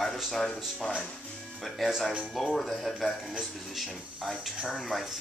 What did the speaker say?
Either side of the spine. But as I lower the head back in this position, I turn my